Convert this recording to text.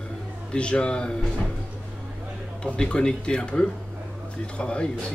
Déjà pour déconnecter un peu du travail aussi.